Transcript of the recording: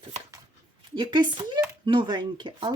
Якесь є новеньке, але.